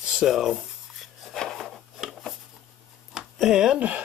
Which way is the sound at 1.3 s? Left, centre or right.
Centre.